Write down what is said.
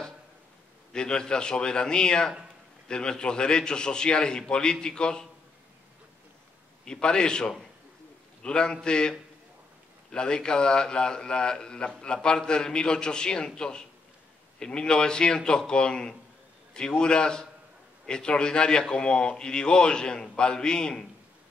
De nuestra soberanía, de nuestros derechos sociales y políticos. Y para eso, durante la década, la parte del 1800, en 1900, con figuras extraordinarias como Irigoyen, Balbín,